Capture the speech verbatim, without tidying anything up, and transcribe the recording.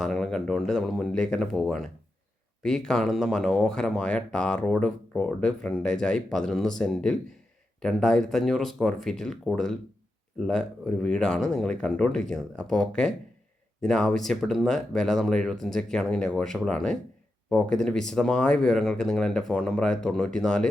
സാധനങ്ങളും കണ്ടുകൊണ്ട് നമ്മൾ മുന്നിലേക്ക് തന്നെ പോവുകയാണ്. അപ്പോൾ ഈ കാണുന്ന മനോഹരമായ tar road road ഫ്രണ്ടേജായി പതിനൊന്ന് സെൻറ്റിൽ രണ്ടായിരത്തഞ്ഞൂറ് സ്ക്വയർ ഫീറ്റിൽ കൂടുതൽ ഉള്ള ഒരു വീടാണ് നിങ്ങൾ ഈ കണ്ടുകൊണ്ടിരിക്കുന്നത്. അപ്പോൾ ഓക്കെ, ഇതിനാവശ്യപ്പെടുന്ന വില നമ്മൾ എഴുപത്തഞ്ചൊക്കെ ആണെങ്കിൽ നെഗോഷ്യബിളാണ്. അപ്പോൾ ഓക്കെ, ഇതിന്റെ വിശദമായ വിവരങ്ങൾക്ക് നിങ്ങൾ എന്റെ ഫോൺ നമ്പറായ തൊണ്ണൂറ്റി നാല്.